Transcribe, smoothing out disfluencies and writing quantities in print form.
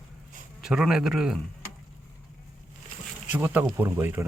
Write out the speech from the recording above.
저런 애들은 죽었다고 보는 거야, 이런.